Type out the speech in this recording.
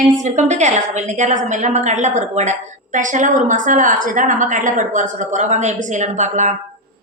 Friends, welcome to Kerala சமையல். இந்த கேரளா சமையல் நம்ம கடலைப்பருப்பு வடை ஸ்பெஷலாக ஒரு மசாலா அரைச்சி தான் நம்ம கடலைப்பருப்பு வடை சொல்ல போகிறோம். வாங்க எப்படி செய்யலாம்னு பார்க்கலாம்.